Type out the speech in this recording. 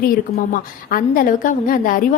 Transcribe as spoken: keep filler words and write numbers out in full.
இருக்குமாமா. அந்த அளவுக்கு அவங்க அந்த அறிவா.